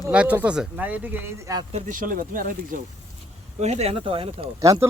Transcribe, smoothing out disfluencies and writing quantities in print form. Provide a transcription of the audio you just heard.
Live চলতেছে। না, এদিকে এই আত্মার দৃশ্য লইবা তুমি, আর এদিকে যাও। ওই হেঁটে এনে থাও, এনে থাও। এখন তো।